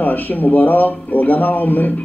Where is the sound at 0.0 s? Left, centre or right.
Left.